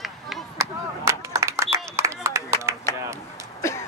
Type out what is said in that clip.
Yeah.